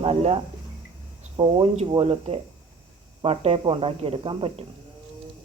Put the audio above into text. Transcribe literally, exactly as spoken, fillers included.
നല്ല സ്പോഞ്ച് പോലത്തെ വട്ടയപ്പം ഉണ്ടാക്കിയെടുക്കാൻ പറ്റും.